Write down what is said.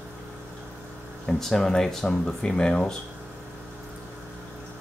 Inseminate some of the females.